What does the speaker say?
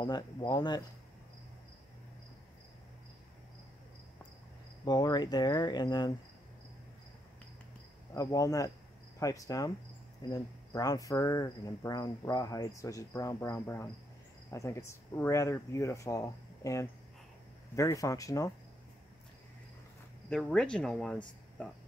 Walnut bowl right there, and then a walnut pipe stem, and then brown fir, and then brown rawhide, so it's just brown, brown, brown. I think it's rather beautiful and very functional. The original ones, the